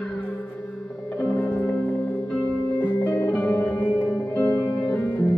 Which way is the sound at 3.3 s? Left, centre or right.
Centre.